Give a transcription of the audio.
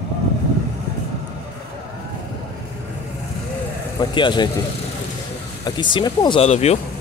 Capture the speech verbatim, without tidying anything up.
Aqui a gente. Aqui em cima é pousada, viu?